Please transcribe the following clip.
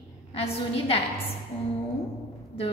As unidades. 1,